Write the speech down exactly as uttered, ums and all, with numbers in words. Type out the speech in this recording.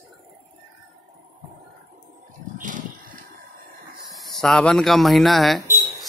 सावन का महीना है।